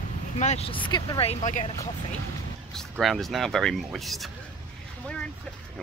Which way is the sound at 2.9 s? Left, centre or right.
Centre.